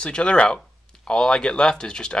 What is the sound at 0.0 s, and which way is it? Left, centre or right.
Speech, centre.